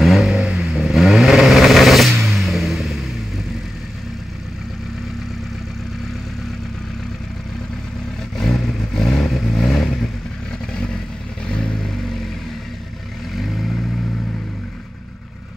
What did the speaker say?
(no speech)